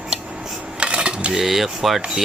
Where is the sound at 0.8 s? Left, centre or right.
Right.